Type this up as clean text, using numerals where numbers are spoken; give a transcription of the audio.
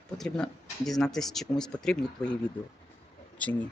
Потрібно дізнатися, чи комусь потрібні твої відео, чи ні.